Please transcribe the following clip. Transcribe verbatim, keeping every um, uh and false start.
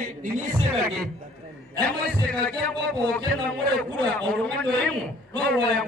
Ninye isikaki. Emaisikaki enkop pookin amu ore kura oltung'ani oimu naa oloya.